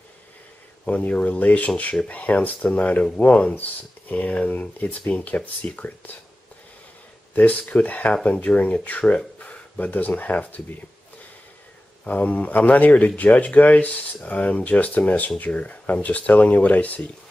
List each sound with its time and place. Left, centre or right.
0.8 s speech: left
7.3 s speech: left
12.0 s speech: left